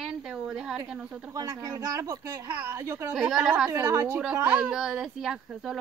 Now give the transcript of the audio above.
O dejar que nosotros con aquel garbo que yo creo que yo les aseguro que yo decía solo.